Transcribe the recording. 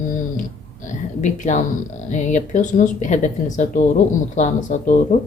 Bir plan yapıyorsunuz bir hedefinize doğru, umutlarınıza doğru.